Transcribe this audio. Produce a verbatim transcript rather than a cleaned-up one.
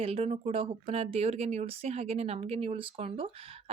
ಎಲ್ಲರೂ ಕೂಡ ಉಪ್ಪನ್ನ ದೇವ್ರಿಗೆ ನಿವುಳಿಸಿ ಹಾಗೆಯೇ ನಮಗೆ ನಿವುಳಿಸ್ಕೊಂಡು.